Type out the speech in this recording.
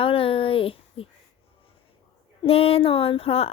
เลย แน่นอนเพราะ